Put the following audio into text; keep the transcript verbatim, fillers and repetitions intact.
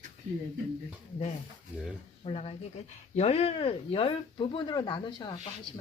네. 네. 올라가요. 그러니까 열, 열 부분으로 나누셔갖고 하시면.